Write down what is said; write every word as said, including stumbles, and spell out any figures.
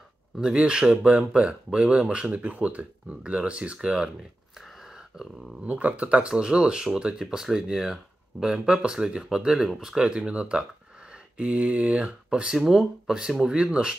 Новейшая Б М П, боевые машины пехоты для российской армии. Ну, как-то так сложилось, что вот эти последние Б М П последних моделей выпускают именно так. И по всему, по всему видно, что